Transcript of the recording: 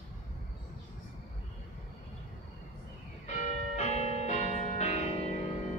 (no speech)